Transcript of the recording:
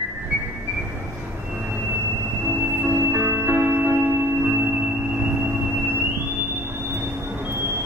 (no speech)